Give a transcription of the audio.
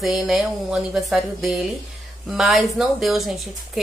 Né, um aniversário dele, mas não deu, gente, porque